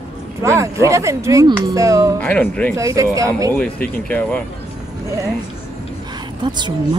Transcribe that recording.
Drunk. He doesn't drink, so I don't drink, so So he takes care of me? I'm always taking care of her. Yeah. That's romantic.